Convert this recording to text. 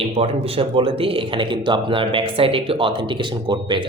Important বিষয় বলে দিই, এখানে কিন্তু আপনার ব্যাক সাইডে একটি অথেন্টিকেশন কোড পেয়ে যাবেন।